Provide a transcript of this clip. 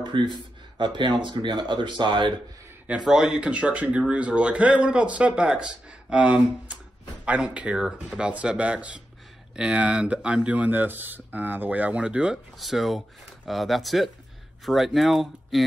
Waterproof panel that's gonna be on the other side. And for all you construction gurus that are like, hey, what about setbacks? I don't care about setbacks, and I'm doing this the way I want to do it. So that's it for right now.